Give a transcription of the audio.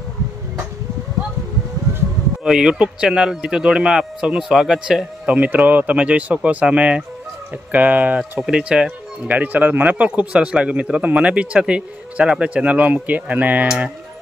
તો YouTube channel Jitu દોડીમાં આપ સૌનું સ્વાગત છે. તો મિત્રો, તમે જોઈ શકો સામે એક છોકરી છે, ગાડી ચલાવે. મને પણ ખૂબ સરસ લાગ્યું મિત્રો. તો મને બી ઈચ્છા થઈ, ચાલ આપણે ચેનલમાં મૂકીએ અને.